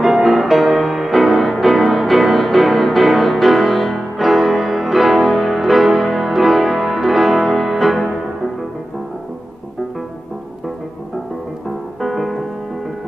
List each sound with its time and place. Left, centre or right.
0.0 s music: centre
12.0 s music: centre